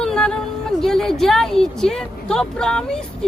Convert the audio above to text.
Torunlarımın geleceği için toprağımı istiyorum.